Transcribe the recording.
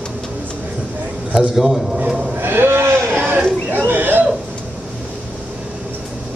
How's it going? Yeah, man.